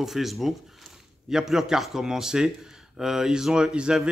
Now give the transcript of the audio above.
Facebook. Il n'y a plus qu'à recommencer. Ils avaient